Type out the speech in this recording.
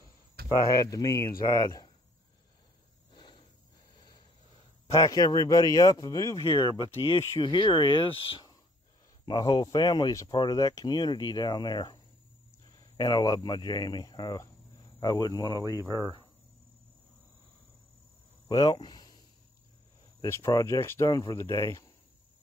If I had the means, I'd pack everybody up and move here. But the issue here is my whole family's a part of that community down there. And I love my Jamie. I wouldn't want to leave her. Well, this project's done for the day.